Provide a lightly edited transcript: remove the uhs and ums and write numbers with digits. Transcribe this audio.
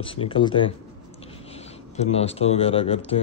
बस निकलते हैं, फिर नाश्ता वगैरह करते हैं।